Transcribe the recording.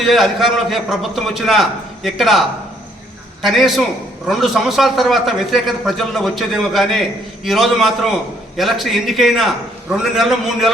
అధికారంలోకి ప్రభుత్వం వచ్చినా ఇక్కడ కనీసం 2 సంవత్సరాల తర్వాత వ్యతిరేకత ప్రజల్లో వచ్చేదేమో కానీ ఈరోజు మాత్రం ఎలక్షన్ ఎన్నికైనా 2 నెలలు 3 నెలలు.